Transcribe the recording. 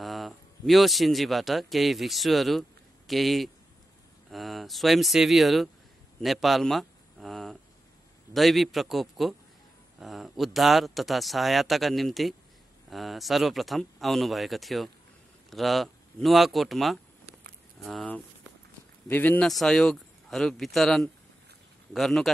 म्योसिन्जीबाट केही भिक्षुहरू, केही स्वयंसेवीहरू नेपालमा दैवी प्रकोपको उद्धार तथा सहायताका निम्ति सर्वप्रथम आउनुभएको थियो र नुवाकोटमा विभिन्न सहयोगहरू वितरण गर्नुका।